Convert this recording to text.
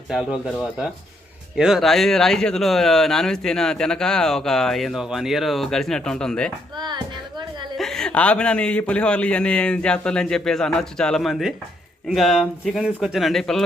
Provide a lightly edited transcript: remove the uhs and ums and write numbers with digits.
చాలా రోజుల తర్వాత ఏదో రాయి చేతిలో నాన్ వెజ్ తినక ఒక ఏందో 1 ఇయర్ గడిచినట్టు ఉంటుంది. ఆపినా ఈ పులిహోరలు ఇవన్నీ ఏం చేస్తారు అని చెప్పేసి అనొచ్చు చాలామంది. ఇంకా చికెన్ తీసుకొచ్చానండి. పిల్లలు.